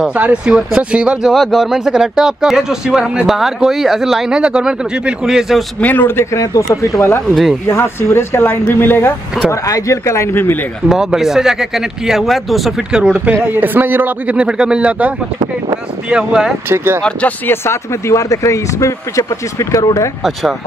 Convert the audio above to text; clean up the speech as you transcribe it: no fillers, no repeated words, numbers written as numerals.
सारे sewer. Sir sewer जो है गवर्नमेंट से कनेक्ट है आपका? ये जो सीवर हमने बाहर कोई ऐसी लाइन है या गवर्नमेंट? जी बिल्कुल, ये जो मेन रोड देख रहे हैं 200 फीट वाला जी, यहाँ सीवरेज का लाइन भी मिलेगा और आईजीएल का लाइन भी मिलेगा। बहुत बढ़िया। इससे जाके कनेक्ट किया हुआ है, 200 फीट के रोड पे है ये। इसमें ये रोड आपके कितने फीट का मिल जाता है? 25 का एंट्रेंस दिया हुआ है। ठीक है। और जस्ट ये साथ में दीवार देख रहे हैं, इसमें भी पीछे 25 फीट का रोड है। अच्छा।